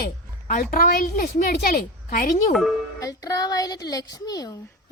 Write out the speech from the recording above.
Ultra violet Lakshmi അടിച്ചാലേ കരിഞ്ഞു പോകും. Ultra violet ലക്ഷ്മിയോ?